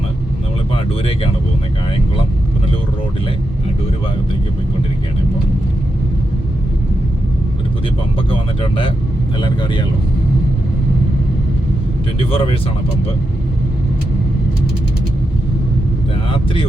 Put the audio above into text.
നമ്മളിപ്പോൾ അടൂരേക്കാണ് പോകുന്നത്. കായംകുളം പുനലൂർ റോഡിലെ അടൂര് ഭാഗത്തേക്ക് പോയിക്കൊണ്ടിരിക്കുകയാണ്. ഇപ്പോൾ ഒരു പുതിയ പമ്പൊക്കെ വന്നിട്ടുണ്ട്, എല്ലാവർക്കും അറിയാമല്ലോ. 24 അവേഴ്സാണ് പമ്പ്. രാത്രി.